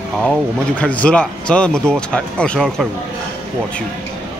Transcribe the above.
好，我们就开始吃了，这么多才22块5，我去。